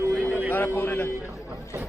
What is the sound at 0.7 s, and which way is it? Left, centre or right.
Speech, left.